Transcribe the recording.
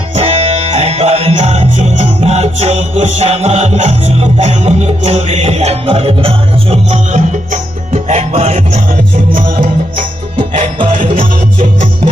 একবার নাচো নাচো গো শ্যামা নাচো তেমন করে, একবার নাচো মা, একবার নাচো মা, একবার নাচো।